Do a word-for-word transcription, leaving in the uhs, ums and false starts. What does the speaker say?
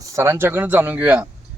सरांच्याकडून जाणून घेऊया.